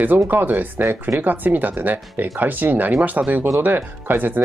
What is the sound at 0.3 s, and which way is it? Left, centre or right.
Speech, right.